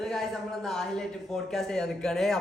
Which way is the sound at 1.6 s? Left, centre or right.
Centre.